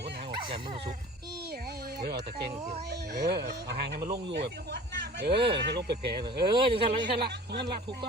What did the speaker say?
หางออกแกนมันบ่สุก เออเอาตะแกรงสิเออเอาหางให้มันลงอยู่แบบ เออให้ลงไปแผลเลยเออจังซั่นละจังซั่นละนั่นละถูกต้อง